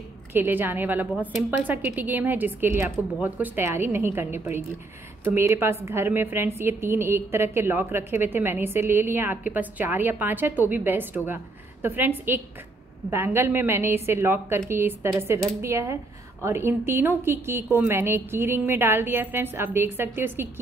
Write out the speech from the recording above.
खेले जाने वाला बहुत सिंपल सा किटी गेम है जिसके लिए आपको बहुत कुछ तैयारी नहीं करनी पड़ेगी। तो मेरे पास घर में फ्रेंड्स ये 3 एक तरह के लॉक रखे हुए थे, मैंने इसे ले लिया। आपके पास 4 या 5 है तो भी बेस्ट होगा। तो फ्रेंड्स एक बैंगल में मैंने इसे लॉक करके इस तरह से रख दिया है और इन तीनों की की को मैंने की रिंग में डाल दिया है। फ्रेंड्स आप देख सकते हो इसकी।